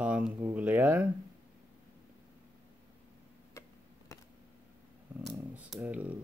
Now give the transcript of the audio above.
Tam googlaýar. L.